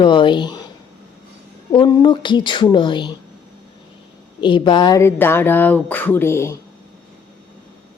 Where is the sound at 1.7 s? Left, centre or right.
Centre.